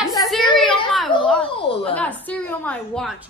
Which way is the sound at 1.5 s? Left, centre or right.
Left.